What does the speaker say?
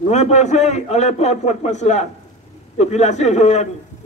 Nou enpozé'y anlè pò Fòdfrans-la, épi la CGN.